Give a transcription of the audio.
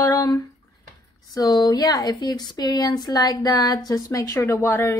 So yeah, if you experience like that, just make sure the water